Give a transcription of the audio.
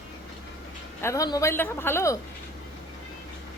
এতক্ষণ মোবাইল দেখা ভালো?